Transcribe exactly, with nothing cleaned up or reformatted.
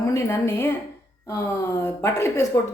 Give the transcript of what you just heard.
మున్ని నన్ని బట్టలు ఇప్పేసి కొట్టు.